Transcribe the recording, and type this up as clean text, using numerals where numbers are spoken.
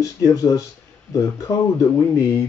This gives us the code that we need.